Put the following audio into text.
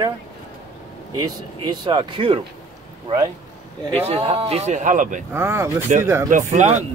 It's a curve, right? Yeah. This is halibut. Ah, let's see that. Let's see that.